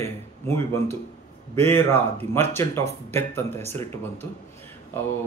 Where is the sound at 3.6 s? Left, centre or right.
Right.